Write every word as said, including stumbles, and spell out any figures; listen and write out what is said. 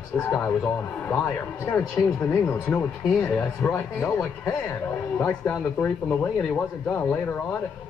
This guy was on fire. He's got to change the name, though. It's Noah Can. Yeah, that's right. Noah Can knocks down the three from the wing, and he wasn't done. Later on,